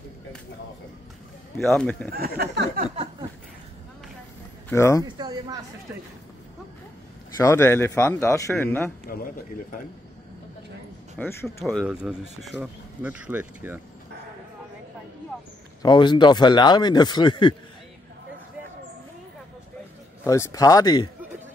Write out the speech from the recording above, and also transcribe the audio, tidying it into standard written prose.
Ja. Ja. Schau, der Elefant, auch schön, ne? Ja, der Elefant. Das ist schon toll, also das ist schon nicht schlecht hier. So, was ist denn da für Lärm in der Früh? Da ist Party.